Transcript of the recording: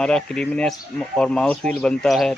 हमारा क्रीमीनेस और mouth feel बनता है।